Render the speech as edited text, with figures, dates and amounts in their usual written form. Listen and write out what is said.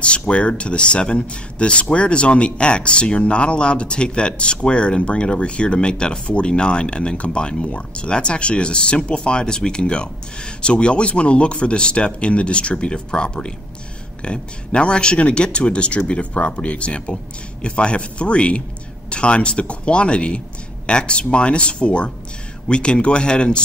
Squared to the 7. The squared is on the x, so you're not allowed to take that squared and bring it over here to make that a 49 and then combine more. So that's actually as simplified as we can go. So we always want to look for this step in the distributive property. Okay. Now we're actually going to get to a distributive property example. If I have 3 times the quantity x minus 4, we can go ahead and